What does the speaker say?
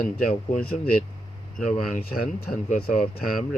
เจ้าคุณสมเด็จระหว่างฉันท่านก็สอบถาม